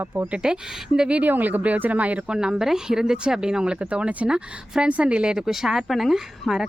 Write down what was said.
போட்டுட்டு இந்த வீடியோ உங்களுக்கு பிரயோஜனமாக இருக்கும்னு நம்புகிறேன். இருந்துச்சு அப்படின்னு உங்களுக்கு தோணுச்சுன்னா ஃப்ரெண்ட்ஸ் அண்ட் ரிலேட்டிவ்க்கு ஷேர் பண்ணுங்கள்.